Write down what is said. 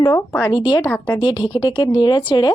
পানি দিয়ে ঢাকনা দিয়ে ঢেকে ঢেকে নেড়ে চেড়ে।